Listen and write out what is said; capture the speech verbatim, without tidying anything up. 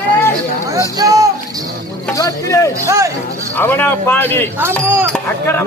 அவனா பாவி. அக்கறை.